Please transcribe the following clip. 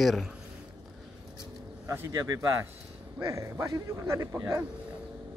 Kasih dia bebas. Bebas ini juga nggak dipegang. Ya.